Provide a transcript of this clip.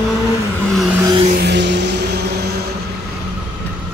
(no speech)